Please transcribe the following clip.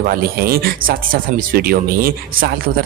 वाले हैं। साथ ही साथ हम इस वीडियो में साल 2000।